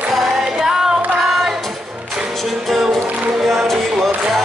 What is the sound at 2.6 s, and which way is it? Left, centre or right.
Music, centre.